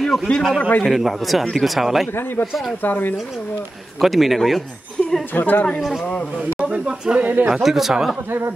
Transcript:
हेर्नु भएको छ हात्तीको छावालाई। कति महिनाको यो हात्तीको छावा?